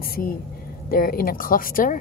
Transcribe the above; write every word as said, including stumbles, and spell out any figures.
See, they're in a cluster.